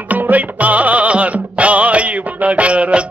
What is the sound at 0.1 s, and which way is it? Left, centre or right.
Music, right.